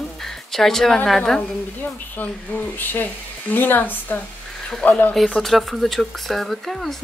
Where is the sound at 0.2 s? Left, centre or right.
Centre.